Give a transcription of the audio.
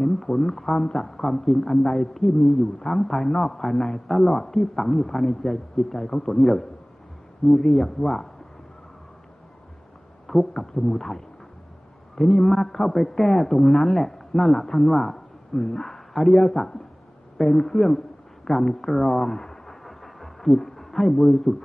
เห็นผลความสัตย์ความจริงอันใดที่มีอยู่ทั้งภายนอกภายในตลอดที่ฝังอยู่ภายในใจจิตใจของตนนี้เลย นี่เรียกว่า ทุกข์กับสมุทัย ทีนี้มรรคเข้าไปแก้ตรงนั้นแหละนั่นแหละท่านว่า อริยสัจ เป็นเครื่องกลั่นกรอง จิตให้บริสุทธิ์